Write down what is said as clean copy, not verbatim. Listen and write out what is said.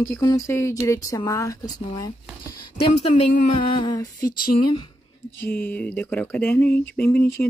Aqui que eu não sei direito se é marca, se não é. Temos também uma fitinha de decorar o caderno, gente, bem bonitinha.